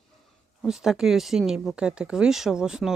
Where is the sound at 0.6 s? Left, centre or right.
Centre.